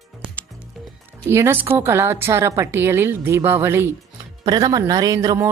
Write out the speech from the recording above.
UNESCO கலாச்சார பட்டியலில் தீபாவளி. பிரதமர் நரேந்திர.